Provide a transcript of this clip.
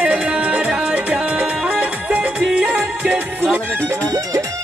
राजा सजिया के।